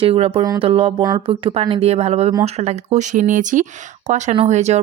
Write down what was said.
গুঁড়া, পরিমাণ মতো লবণ, অল্প একটু পানি দিয়ে ভালোভাবে মশলাটাকে কষিয়ে নিয়েছি। কষানো হয়ে যাওয়ার